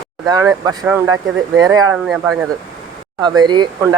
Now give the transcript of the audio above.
അതാണ് ഭക്ഷണം ഉണ്ടാക്കിയത് വേറെ ആളെന്ന് ഞാൻ പറഞ്ഞത്. അവർ.